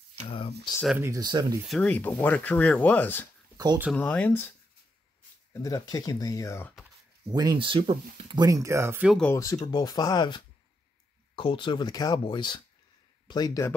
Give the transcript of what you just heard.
70 to 73. But what a career it was. Colts and Lions. Ended up kicking the winning field goal in Super Bowl V. Colts over the Cowboys. Played.